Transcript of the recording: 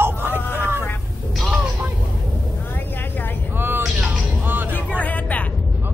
Oh my God. Crap. Oh my God. Ay, ay, ay. Oh no. Oh no. Keep your head back.